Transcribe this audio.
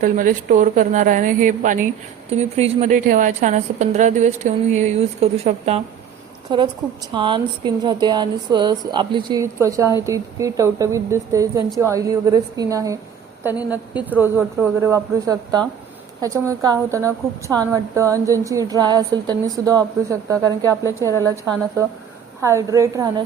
बॉटलमध्ये store करणार आहे आणि हे पाणी तुम्ही फ्रीजमध्ये ठेवा, छान असं 15 दिवस ठेवून हे यूज करू शकता. खरंच खूप छान स्किन राहते आणि आपली जी त्वचा आहे ती इतकी टवटवीत दिसते. ज्यांची ऑइली वगैरे स्किन आहे त्यांनी नक्कीच रोज वॉटर वगैरे वापरू शकता. ह्याच्यामुळे काय होतं ना, खूप छान वाटतं आणि ज्यांची ड्राय असेल त्यांनीसुद्धा वापरू शकता, कारण की आपल्या चेहऱ्याला छान असं हायड्रेट राहण्यास.